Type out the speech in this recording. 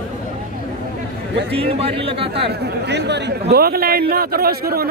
वो 3 बारी लगातार, 3 बारी। गोग लाइन ना क्रॉस करो।